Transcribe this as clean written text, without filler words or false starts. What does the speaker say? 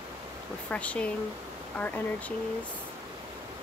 Refreshing our energies.